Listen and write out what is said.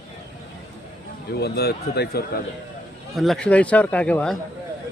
ಇವು 1,05,000 ಕಾದು. 1,05,000ಕ್ಕೆ ಆಗ್ಯಾವ.